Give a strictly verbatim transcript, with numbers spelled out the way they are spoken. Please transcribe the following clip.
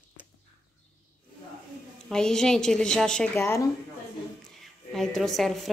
Aí, gente, eles já chegaram. Aí trouxeram